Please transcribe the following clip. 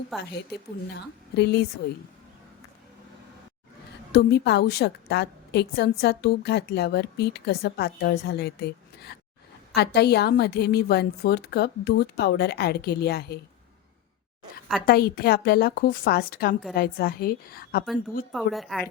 आहे ते पुन्हा रिलीज होईल. तुम्ही पाहू शकता, एक चमचा तूप घातल्यावर पीठ कसं पातळ झालं आहे ते. आता यामध्ये मी 1/4 कप दूध पावडर ॲड केली आहे. आता इथे आपल्याला खूप फास्ट काम करायचं आहे. आपण दूध पावडर ॲड.